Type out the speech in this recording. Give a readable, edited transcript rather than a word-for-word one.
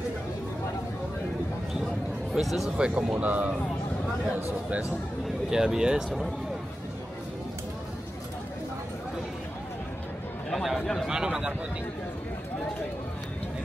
Pues eso fue como una gran sorpresa que había esto, ¿no?